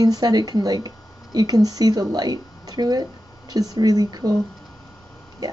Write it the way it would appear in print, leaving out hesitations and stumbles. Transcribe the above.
Means that it can, like, you can see the light through it, which is really cool. Yeah.